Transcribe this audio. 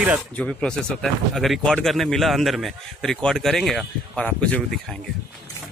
जो भी प्रोसेस होता है, अगर रिकॉर्ड करने मिला अंदर में तो रिकॉर्ड करेंगे और आपको ज़रूर दिखाएंगे।